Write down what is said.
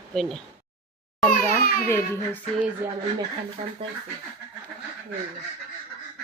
না। আমরা রেডি হয়েছি, এই যে আমার মেকানিক আনতে।